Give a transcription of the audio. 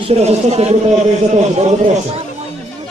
I teraz ostatnia grupa organizatorzy, bardzo proszę.